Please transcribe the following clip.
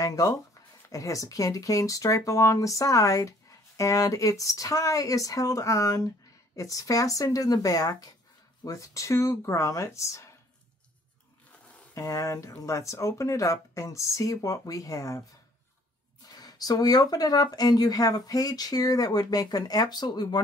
Angle. It has a candy cane stripe along the side, and its tie is held on. It's fastened in the back with two grommets. And let's open it up and see what we have. So we open it up and you have a page here that would make an absolutely